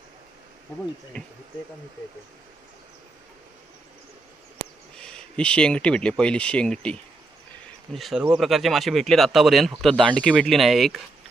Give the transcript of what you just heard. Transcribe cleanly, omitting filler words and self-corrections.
ही शेंगटी भेटली, पहिली शेंगटी. म्हणजे सर्व प्रकारचे मासे भेटलेत आतापर्यंत, फक्त दांडकी भेटली नाही एक.